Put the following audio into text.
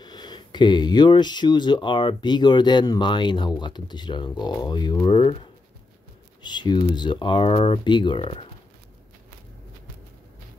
오케이. Your shoes are bigger than mine 하고 같은 뜻이라는 거. Your shoes are bigger.